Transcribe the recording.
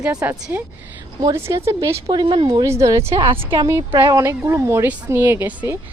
গাছ আছে, মরিচ গাছে বেশ পরিমাণ মরিচ ধরেছে। আজকে আমি প্রায় অনেকগুলো মরিচ নিয়ে গেছি।